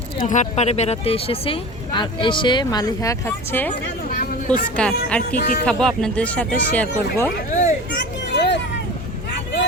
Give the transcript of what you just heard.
ঘাট পাড়ে বেড়াতে এসেছি, আর এসে মালিহা খাচ্ছে ফুচকা। আর কি কি খাবো আপনাদের সাথে শেয়ার করব।